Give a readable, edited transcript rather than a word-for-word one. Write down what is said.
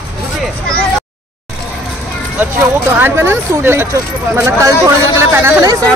तो आज मैंने सूट नहीं, मतलब कल थोड़ी देर के लिए पहना था ना ये सूट।